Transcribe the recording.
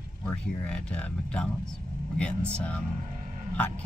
We're here at McDonald's. We're getting some hot.